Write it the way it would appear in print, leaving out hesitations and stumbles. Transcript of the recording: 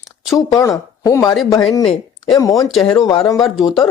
છું, પણ હું મારી બહેનને એ મૌન ચહેરો વારંવાર જોતો.